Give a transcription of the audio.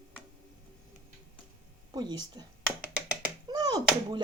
Поїсти. Ну, цибуля.